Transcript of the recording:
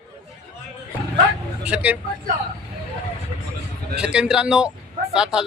शेतकरी मित्रांनो, 7,000.